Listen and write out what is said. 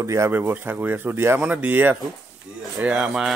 দিয়াৰ ব্যৱস্থা কৰি আছোঁ, দিয়া মানে দিয়ে আছোঁ। এয়া আমাৰ।